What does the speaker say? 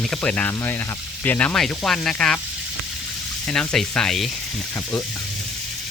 นี่ก็เปิดน้ำเลยนะครับ เปลี่ยนน้ำใหม่ทุกวันนะครับ ให้น้ำใสๆนะครับ เออ